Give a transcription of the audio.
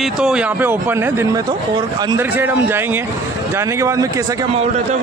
तो यहाँ पे ओपन है दिन में तो, और अंदर की साइड हम जाएंगे, जाने के बाद में कैसा क्या माहौल रहता है।